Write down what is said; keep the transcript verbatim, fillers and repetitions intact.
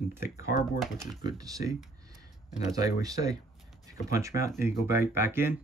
And thick cardboard, which is good to see. And as I always say, if you can punch them out and you go back, back in.